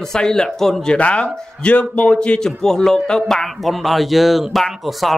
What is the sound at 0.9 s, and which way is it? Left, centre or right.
A man's voice, left.